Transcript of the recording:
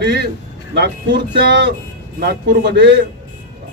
नागपूरमध्ये.